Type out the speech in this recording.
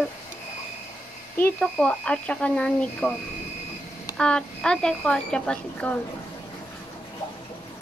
Tito ko at saka nani ko. At ate ko at kapatid ko.